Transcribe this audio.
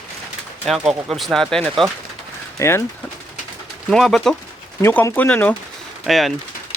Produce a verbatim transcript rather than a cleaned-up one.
Ayan, Coco Cubes natin. Ito. Ayan. Ano nga ba to? New cam ko na, no? Ayan.